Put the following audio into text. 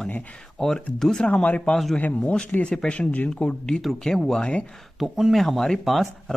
है। और दूसरा हमारे पास जो है मोस्टली ऐसे पेशेंट जिनको डी थ्रू के हुआ है तो उनमें हमारे पास।